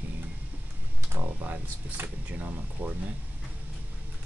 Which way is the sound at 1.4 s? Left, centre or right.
Right.